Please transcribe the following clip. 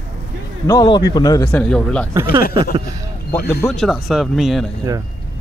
Not a lot of people know this, innit? Yo, relax. But the butcher that served me, innit? Yeah.